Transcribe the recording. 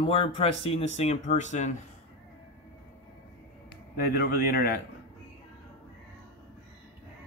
I'm more impressed seeing this thing in person than I did over the internet.